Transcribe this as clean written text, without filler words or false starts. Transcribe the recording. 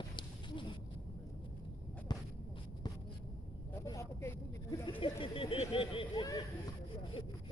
Dapat apat kayo dun, eh. Kulang.